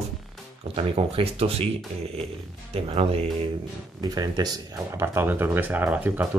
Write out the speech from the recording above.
También con gestos y tema, ¿no?, de diferentes apartados dentro de lo que es la grabación, captura.